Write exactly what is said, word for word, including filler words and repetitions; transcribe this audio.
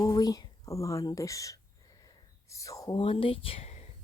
Ландиш сходить.